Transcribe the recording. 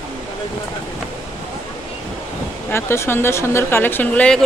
এত সুন্দর সুন্দর কালেকশনগুলো।